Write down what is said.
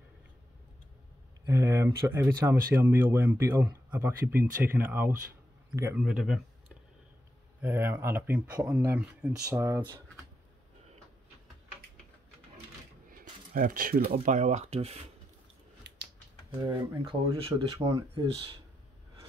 So every time I see a mealworm beetle, I've actually been taking it out and getting rid of it. And I've been putting them inside. I have two little bioactive enclosures. So this one is